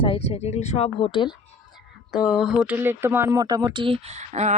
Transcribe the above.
Side side এগুলো সব hotel. তো হোটেলের তোমার মোটামুটি।